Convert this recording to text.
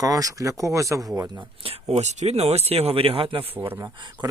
кашок, для кого завгодно. Ось, відповідно, ось є його варігатна форма.